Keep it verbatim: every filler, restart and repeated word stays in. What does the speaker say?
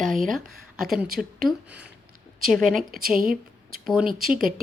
దాయిరా అతని చుట్టూ వెనక్ చెయ్యి పోనిచ్చి గట్టి.